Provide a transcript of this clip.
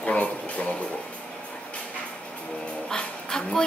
この男、この男。あ、かっこいい。